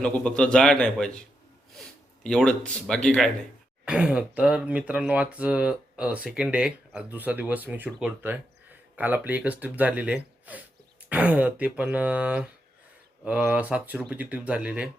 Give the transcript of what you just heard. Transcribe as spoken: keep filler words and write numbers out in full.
नको, फक्त जाळ नाही पाहिजे एवढंच, बाकी काय नाही. तर मित्रांनो, आज सेकंड डे, आज दुसरा दिवस मी शूट करतो आहे. काल आपली एकच ट्रिप झालेली आहे, ते पण अ, सातशे रुपयाची ट्रिप झालेली आहे.